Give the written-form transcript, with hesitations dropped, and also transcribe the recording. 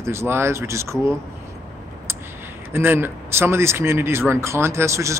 Other's lives, which is cool. And then some of these communities run contests, which is